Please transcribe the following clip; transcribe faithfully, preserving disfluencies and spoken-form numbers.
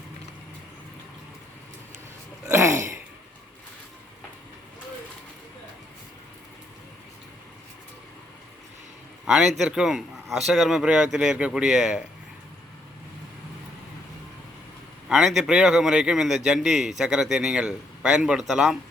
அனைத்திற்கும் அஷ்டகர்ம பிரயோகத்தில் இருக்கக்கூடிய அனைத்து பிரயோக முறைக்கும் இந்த ஜண்டி சக்கரத்தை நீங்கள் பயன்படுத்தலாம்.